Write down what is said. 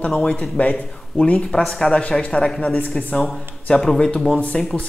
Na 187bet. O link para se cadastrar estará aqui na descrição. Você aproveita o bônus 100%